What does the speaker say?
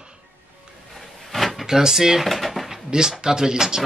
You can see this cartridge is